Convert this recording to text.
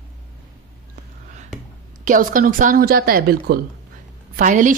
क्या उसका नुकसान हो जाता है? बिल्कुल। फाइनली।